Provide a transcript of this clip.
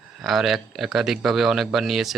আর একাধিকভাবে অনেকবার নিয়েছে।